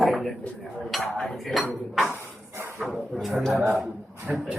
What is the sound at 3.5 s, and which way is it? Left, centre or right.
Speech, right.